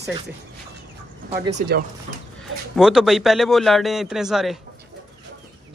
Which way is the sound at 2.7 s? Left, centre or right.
Centre.